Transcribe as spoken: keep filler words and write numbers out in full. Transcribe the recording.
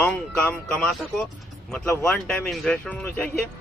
काम कमा सको, मतलब one time investment होना चाहिए।